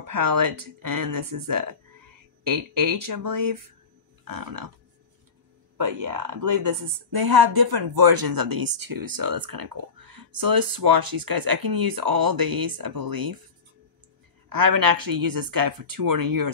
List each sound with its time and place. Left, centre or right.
0.0 s speech: right
4.2 s a sound: right
5.8 s speech: right
14.5 s speech: right